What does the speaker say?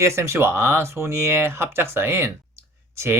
TSMC와 소니의 합작사인